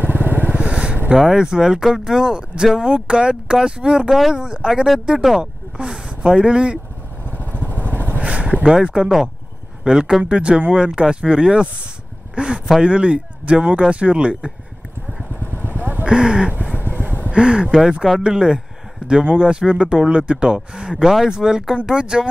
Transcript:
Guys, welcome to Jammu and Kashmir guys. അങ്ങനെ എത്തിട്ടോ finally guys. കണ്ടോ, welcome to Jammu and Kashmir. Yes, finally Jammu കാശ്മീരിൽ guys. കണ്ടില്ലേ, ജമ്മു കാശ്മീരിന്റെ ടോളിലെത്തിട്ടോ guys. Welcome to Jammu.